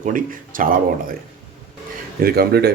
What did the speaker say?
చాలా బాగుంటుంది. ఇది కంప్లీట్.